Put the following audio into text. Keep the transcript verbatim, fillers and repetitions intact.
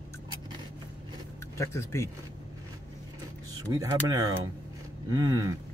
Texas Pete. Sweet habanero. Mmm.